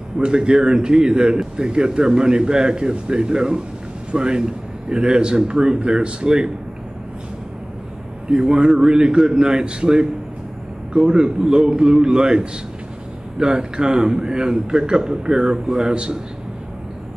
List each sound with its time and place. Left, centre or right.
0.2 s a man's voice: right
8.3 s a man's voice: right